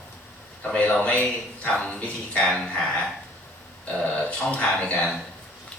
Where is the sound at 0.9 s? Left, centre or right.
Left.